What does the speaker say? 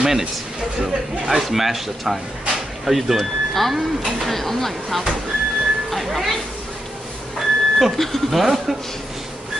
Minutes. So I smashed the time. How you doing? Okay, I'm like half of it. I half. Huh?